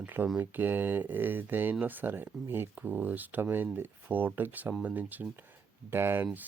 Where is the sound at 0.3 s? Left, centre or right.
Right.